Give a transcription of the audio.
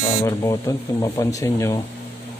Power button, kung mapansin nyo,